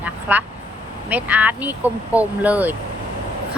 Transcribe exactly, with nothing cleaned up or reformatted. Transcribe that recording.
นะคะ เม็ดอาร์ตนี่กลมๆเลย